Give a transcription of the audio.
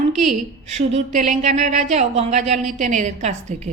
এমনকি সুদূর তেলেঙ্গানার রাজাও গঙ্গা জল নিতেন এদের কাছ থেকে।